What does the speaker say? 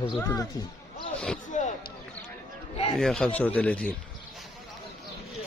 35، 135.